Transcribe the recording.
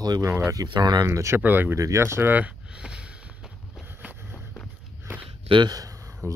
We don't gotta keep throwing that in the chipper like we did yesterday. This was